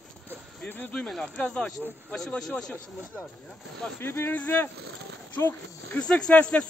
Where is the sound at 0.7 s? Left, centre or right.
Left.